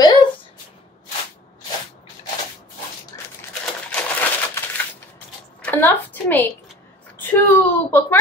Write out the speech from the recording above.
With enough to make two bookmarks.